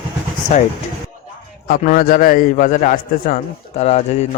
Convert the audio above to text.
Side. আপনারা যারা এই বাজারে আসতে চান তারা যদি